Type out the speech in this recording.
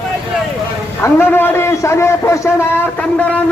अंगणवाडी शालेय पोषण आहार कामगारांना.